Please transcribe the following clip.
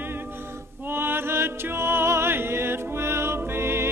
What a joy it will be.